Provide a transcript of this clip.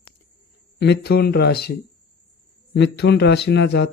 મિથુન રાશિ. મિથુન રાશિના જાતકો.